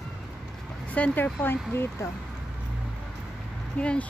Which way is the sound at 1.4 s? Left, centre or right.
Left.